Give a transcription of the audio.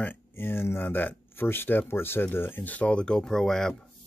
In that first step where it said to install the GoPro app.